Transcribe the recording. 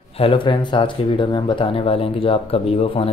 Hello friends, आज के video में हम बताने वाले हैं कि जो आपका वीवो फ़ोन है।